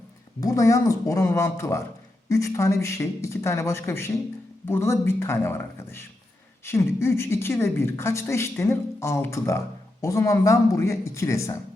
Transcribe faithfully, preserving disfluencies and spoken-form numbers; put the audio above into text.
Burada yalnız oran orantı var. üç tane bir şey, iki tane başka bir şey. Burada da bir tane var arkadaşım. Şimdi üç, iki ve bir kaçta eşitlenir? altıda. O zaman ben buraya iki desem.